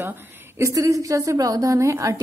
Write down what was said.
स्त्री शिक्षा से प्रावधान है।